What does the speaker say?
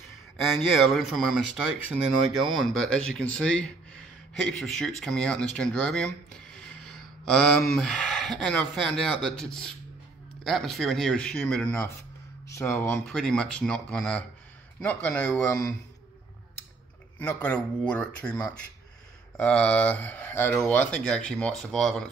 And yeah, I learn from my mistakes and then I go on. But as you can see, heaps of shoots coming out in this Dendrobium. And I've found out that its atmosphere in here is humid enough, so I'm pretty much not gonna water it too much at all. I think it actually might survive on its